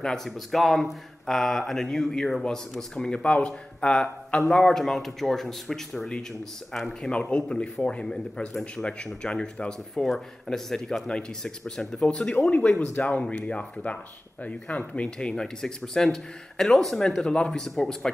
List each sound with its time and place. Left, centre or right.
0.0 s a man's voice: centre
7.1 s a man's voice: centre
15.0 s a man's voice: centre